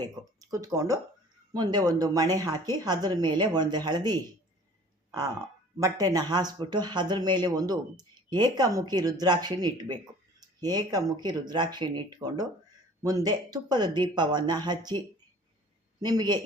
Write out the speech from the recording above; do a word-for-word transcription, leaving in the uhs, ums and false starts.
ಕೂತ್ಕೊಂಡು ಮುಂದೆ ಒಂದು ಮಣೆ ಹಾಕಿ ಅದ್ರ ಮೇಲೆ ಒಂದು ಹಳದಿ ಬಟ್ಟೆನ ಹಾಸ್ಬಿಟ್ಟು ಅದ್ರ ಮೇಲೆ ಒಂದು ಏಕಮುಖಿ ರುದ್ರಾಕ್ಷಿನ ಇಡಬೇಕು. ಏಕಮುಖಿ ರುದ್ರಾಕ್ಷಿನ ಇಟ್ಕೊಂಡು ಮುಂದೆ ತುಪ್ಪದ ದೀಪವನ್ನು ಹಚ್ಚಿ ನಿಮಗೆ.